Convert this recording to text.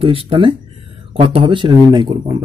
স্থানে কত হবে সেটা নির্ণয় করবো আমরা।